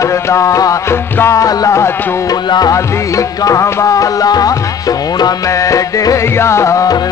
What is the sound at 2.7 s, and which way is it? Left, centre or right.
Music, left.